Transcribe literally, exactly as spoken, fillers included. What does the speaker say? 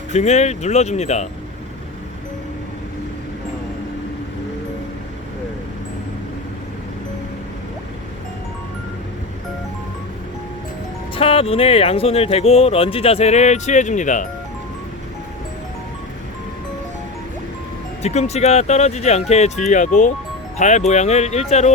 등을 눌러줍니다. 차 문에 양손을 대고 런지 자세를 취해줍니다. 뒤꿈치가 떨어지지 않게 주의하고 발 모양을 일자로.